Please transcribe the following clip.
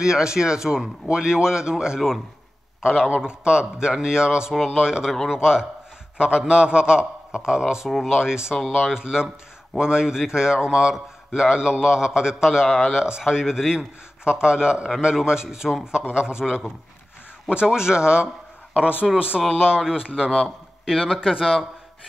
لي عشيرة ولي ولد وأهل. قال عمر بن الخطاب: دعني يا رسول الله أضرب عنقه فقد نافق. فقال رسول الله صلى الله عليه وسلم: وما يدرك يا عمر، لعل الله قد اطلع على أصحاب بدر فقال: اعملوا ما شئتم فقد غفرت لكم. وتوجه الرسول صلى الله عليه وسلم إلى مكة.